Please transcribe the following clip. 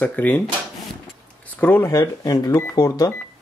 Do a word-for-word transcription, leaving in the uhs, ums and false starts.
Screen. Scroll ahead and look for the